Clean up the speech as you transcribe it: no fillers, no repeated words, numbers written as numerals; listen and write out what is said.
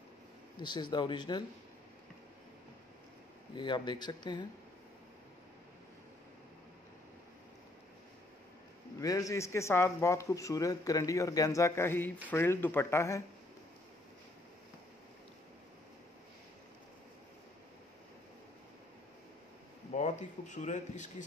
This is the original, ये आप देख सकते हैं। व्यूअर्स, इसके साथ बहुत खूबसूरत करंडी और गेंजा का ही फ्रिल दुपट्टा है। बहुत ही खूबसूरत इसकी।